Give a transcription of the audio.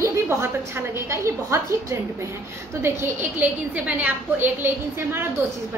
ये भी बहुत अच्छा लगेगा, ये बहुत ही ट्रेंड में है। तो देखिए एक लेगिन से मैंने आपको, एक लेगिन से हमारा दो चीज।